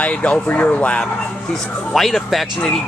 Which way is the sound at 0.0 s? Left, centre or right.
Left.